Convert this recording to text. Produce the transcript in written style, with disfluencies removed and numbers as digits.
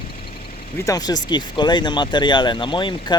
Witam wszystkich w kolejnym materiale na moim kanale.